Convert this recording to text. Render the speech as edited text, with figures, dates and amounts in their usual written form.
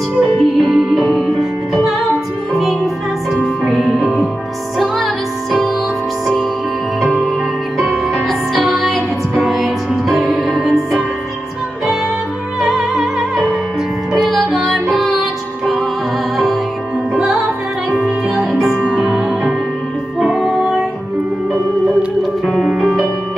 To be the clouds moving fast and free, the sun on a silver sea, a sky that's bright and blue, and some things will never end. The thrill of our magic ride, the love that I feel inside for you.